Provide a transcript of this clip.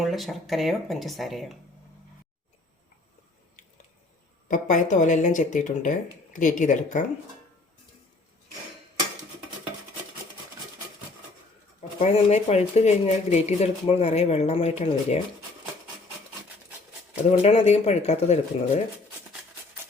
ശർക്കരയോ പഞ്ചസാരയോ. പപ്പായ തോലെല്ലാം ചെത്തിയിട്ടുണ്ട്. Great ചെയ്തെടുക്കാം. പപ്പായ നന്നായി പഴുത്ത് കഴിഞ്ഞാൽ ഗ്രേറ്റ് ചെയ്തെടുക്കുമ്പോൾ നിറയെ വെള്ളമായിട്ടാണ് വരിക. അതുകൊണ്ടാണ് അധികം പഴുക്കാത്തത് എടുക്കുന്നത്.